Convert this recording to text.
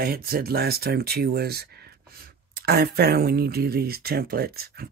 I had said last time too was I found when you do these templates,